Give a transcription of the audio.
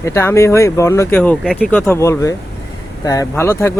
এটা আমি হই বা অন্য কেউ হোক, একই কথা বলবে। তাই ভালো থাকবে।